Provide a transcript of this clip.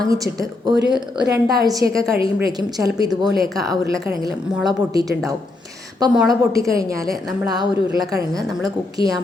വാങ്ങിച്ചിട്ട് ഒരു രണ്ടാഴ്ചയൊക്കെ കഴിയുമ്പോഴേക്കും ചിലപ്പോൾ ഇതുപോലെയൊക്കെ ആ ഉരുളക്കിഴങ്ങിൽ മുള പൊട്ടിയിട്ടുണ്ടാവും. അപ്പോൾ മുള പൊട്ടിക്കഴിഞ്ഞാൽ നമ്മൾ ആ ഒരു ഉരുളക്കിഴങ്ങ് നമ്മൾ കുക്ക് ചെയ്യാൻ.